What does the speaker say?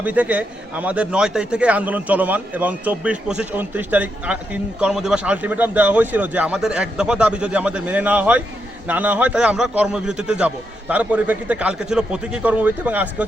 দাবি থেকে আমাদের 9 তারিখ থেকে আন্দোলন চলমান এবং 24, 25, 29 তারিখ 3 কর্মদিবস আলটিমেটাম দেওয়া হয়েছিল যে আমাদের এক দফা দাবি যদি আমাদের মেনে নেওয়া হয় না হয় তাহলে আমরা কর্মবিরতিতে যাব। তার পরিপ্রেক্ষিতে কালকে ছিল প্রতীকী কর্মবিরতি এবং আজকে।